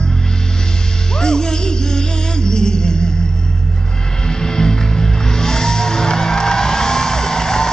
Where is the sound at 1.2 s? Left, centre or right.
Left.